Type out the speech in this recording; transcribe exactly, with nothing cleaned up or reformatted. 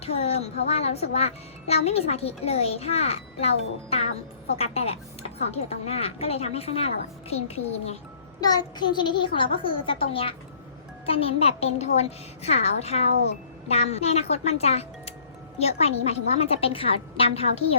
เทอมเพราะว่าเรารู้สึกว่าเราไม่มีสมาธิเลยถ้าเราตามโฟกัสแต่แบบของที่อยู่ตรงหน้า ก็เลยทำให้ข้างหน้าเราอะ clean clean ไง โดย clean clean ในที่ของเราก็คือจะตรงเนี้ย จะเน้นแบบเป็นโทนขาวเทาดำในอนาคตมันจะ เยอะกว่านี้หมายถึงว่ามันจะเป็นขาวดำเทาที่เยอะ